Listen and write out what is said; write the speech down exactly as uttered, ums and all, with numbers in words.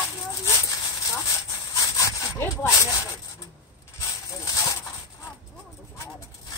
Huh? She did black nutmeg.